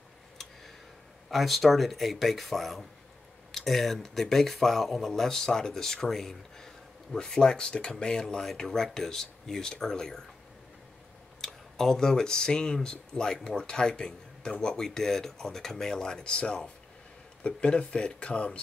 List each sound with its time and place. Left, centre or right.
1.3 s speech: centre
11.4 s speech: centre